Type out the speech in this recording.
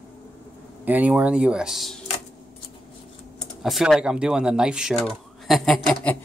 Anywhere in the U.S. I feel like I'm doing the knife show.